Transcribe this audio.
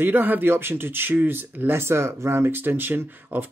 You don't have the option to choose lesser RAM extension of